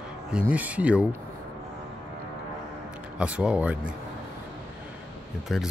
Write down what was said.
Iniciou a sua ordem. Então eles